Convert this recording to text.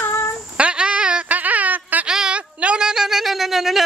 No, no, no, no, no, no, no, no, no.